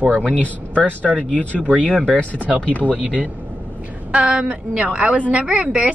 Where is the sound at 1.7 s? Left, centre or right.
Right.